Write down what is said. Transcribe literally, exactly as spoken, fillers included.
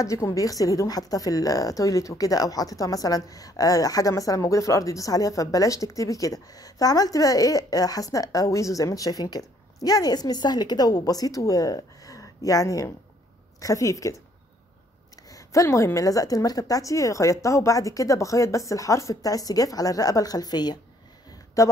يكون بيغسل هدوم حاططها في ال toilet وكده، أو حاططها مثلا حاجة مثلا موجودة في الأرض يدوس عليها، فبلاش تكتبي كده. فعملت بقى إيه، حسناء ويزو زي ما أنتم شايفين كده، يعني اسم سهل كده وبسيط ويعني خفيف كده. فالمهم لزقت الماركة بتاعتي، خيطتها، وبعد كده بخيط بس الحرف بتاع السجاف على الرقبة الخلفية.